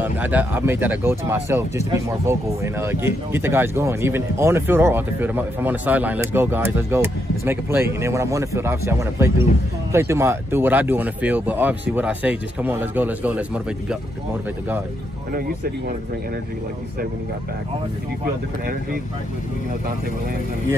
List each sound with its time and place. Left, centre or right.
0.0 s speech: centre